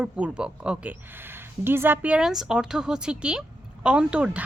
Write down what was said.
পূর্বক। ওকে, ডিসঅ্যাপিয়ারেন্স অর্থ হচ্ছে কি? অন্তর্ধান।